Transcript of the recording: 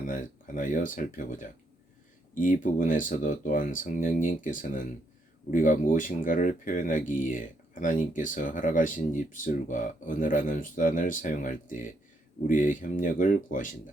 관하여 살펴보자. 이 부분에서도 또한 성령님께서는 우리가 무엇인가를 표현하기 위해 하나님께서 허락하신 입술과 언어라는 수단을 사용할 때 우리의 협력을 구하신다.